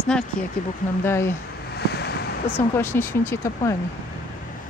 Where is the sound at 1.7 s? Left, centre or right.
Left.